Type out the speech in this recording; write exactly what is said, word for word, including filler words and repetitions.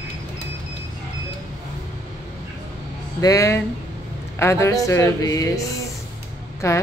Then, other, Other service, cash.